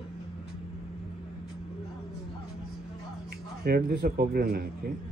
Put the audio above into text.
2 ದಿವಸ ಕೊಬ್ಬರಿ ಎಣ್ಣೆ ಹಾಕಿ.